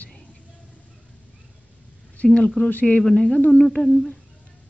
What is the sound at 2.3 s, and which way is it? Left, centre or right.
Speech, centre.